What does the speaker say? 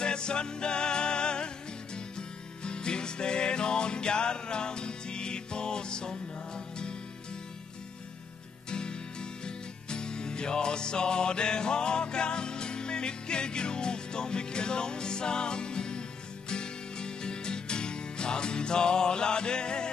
Sönder. Finns det någon garanti på såna? Jag sade hakan mycket grovt och mycket långsamt. Han talade.